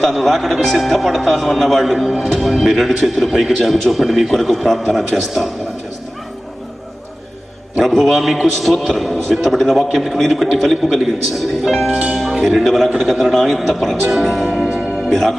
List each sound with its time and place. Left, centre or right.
0.1 s speech: centre
7.9 s speech: centre
11.9 s speech: right
12.1 s speech: centre
14.0 s music: centre
15.1 s speech: centre